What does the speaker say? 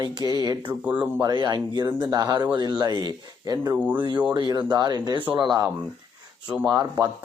காணிக்கையை ஏற்றுக்கொள்ளும் வரை அங்கிருந்து நகருவதில்லை என்று உறுதியோடு இருந்தார் என்றே சொல்லலாம். சுமார் 10